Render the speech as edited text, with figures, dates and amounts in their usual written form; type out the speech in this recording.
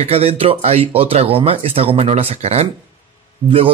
Acá adentro hay otra goma, esta goma no la sacarán. Luego